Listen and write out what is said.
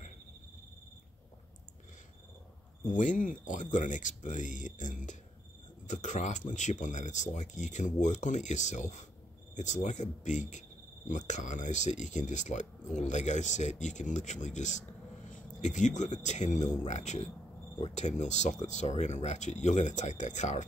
When I've got an XB and the craftsmanship on that, it's like you can work on it yourself. It's like a big Meccano set you can just like, or Lego set, you can literally just, if you've got a 10 mil ratchet or a 10 mil socket, sorry, and a ratchet, you're going to take that car.